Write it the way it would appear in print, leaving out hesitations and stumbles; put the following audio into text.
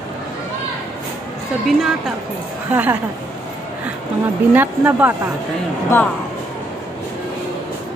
Sa binata ko. Mga binat na bata. Ba.